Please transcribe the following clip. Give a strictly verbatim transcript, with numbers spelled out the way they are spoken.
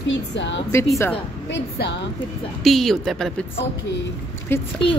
Pizza. Pizza. Pizza. Pizza. T होता है पहले pizza. Okay. Pizza.